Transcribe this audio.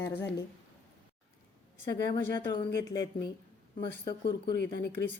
तयार झाले. सगळ्या भज्या तळून घेतल्या आहेत मी, मस्त कुरकुरीत आणि क्रिस्पी.